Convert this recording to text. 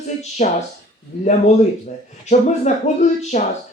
Це час для молитви, щоб ми знаходили час.